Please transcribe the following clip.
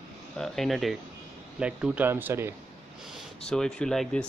in a day, like 2 times a day. So if you like this